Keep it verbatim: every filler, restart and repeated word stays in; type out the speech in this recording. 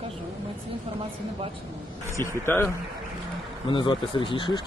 Кажу, ми цю інформацію не бачимо. Всіх вітаю. Мене звати Сергій Шишкін.